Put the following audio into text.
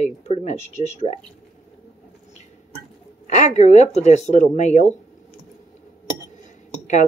Pretty much just right. I grew up with this little mill. Call